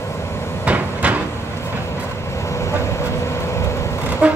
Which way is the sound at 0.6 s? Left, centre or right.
Right.